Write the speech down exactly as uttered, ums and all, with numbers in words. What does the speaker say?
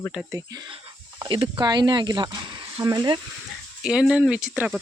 ಬಿಟ್ಟೈತಿ. ಇದು ಕಾಯಿನೇ ಆಗಿಲ್ಲ. ಆಮೇಲೆ ಏನೇನು ವಿಚಿತ್ರ.